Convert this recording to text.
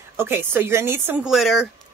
Okay, so you're gonna need some glitter.